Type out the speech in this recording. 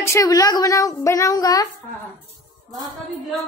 से व्लॉग बनाऊंगा। हाँ, वहाँ का भी ब्लॉग।